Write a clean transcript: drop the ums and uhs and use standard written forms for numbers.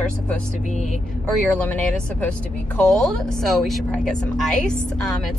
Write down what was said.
Are supposed to be, or your lemonade is supposed to be cold, so we should probably get some ice. It's